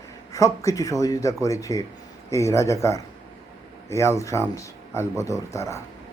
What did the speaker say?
সব কিছু সহযোগিতা করেছে এই রাজাকার, এই আল শামস আল বদর তারা।